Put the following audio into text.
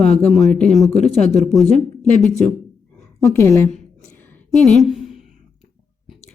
ഭാഗമായിട്ട് നമുക്കൊരു ചതുർഭുജം ലഭിച്ചു. ഓക്കെ അല്ലേ? ഇനി